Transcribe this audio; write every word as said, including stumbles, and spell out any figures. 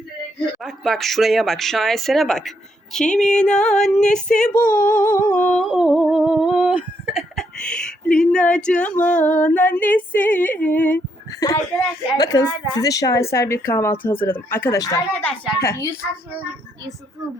Bak bak şuraya bak, şahesere bak. Kimin annesi bu? Linacığımın annesi. Arkadaşlar Bakın size şaheser bir kahvaltı hazırladım. Arkadaşlar. Arkadaşlar Yusuf'un Yusuf'un.